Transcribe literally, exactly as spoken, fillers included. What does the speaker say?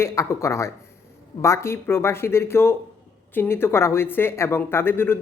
আটক করা হয়। বাকি প্রবাসীদেরকেও চিহ্নিত করা হয়েছে এবং তাদের বিরুদ্ধে।